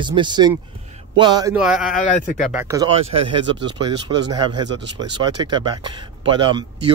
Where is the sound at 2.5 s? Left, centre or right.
Centre.